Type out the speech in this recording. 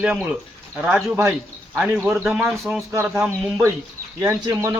दिल्यामुळं राजूभाई आणि वर्धमान संस्कारधाम मुंबई यांचे मन.